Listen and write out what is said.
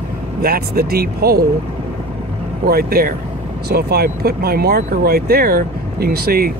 That's the deep hole right there. So if I put my marker right there, you can see.